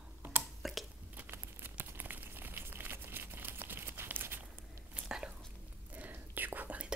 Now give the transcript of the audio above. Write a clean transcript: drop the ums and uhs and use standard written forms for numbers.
Ok. Alors, du coup, on est